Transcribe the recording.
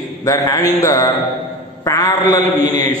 They are having the parallel venation.